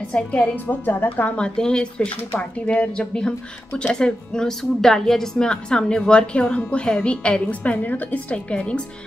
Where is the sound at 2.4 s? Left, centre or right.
Left.